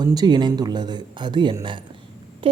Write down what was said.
ஒன்று இணைந்துள்ளது. அது என்ன?